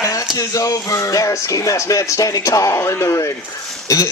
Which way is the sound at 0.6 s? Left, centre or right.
Left.